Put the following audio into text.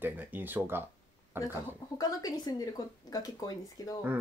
たいな印象がある感じ。なんか他の国住んでる子が結構多いんですけど、